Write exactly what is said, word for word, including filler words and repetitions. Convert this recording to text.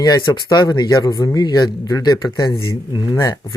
Міняються обставини, я розумію, я до людей претензій не.